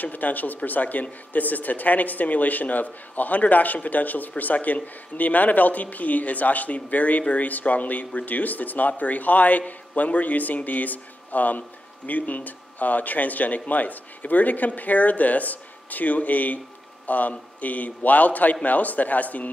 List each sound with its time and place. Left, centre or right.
0.0 s speech: left
8.3 s speech: left